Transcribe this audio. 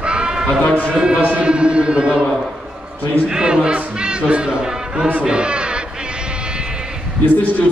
A także w waszej grupie wędrowała część informacji siostra Konsolata. Jesteście